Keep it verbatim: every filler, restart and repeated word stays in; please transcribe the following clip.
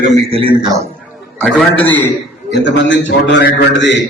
మీకు తెలియదు కాదు. అటువంటిది ఇంతమందిని చూడడం అనేటువంటిది.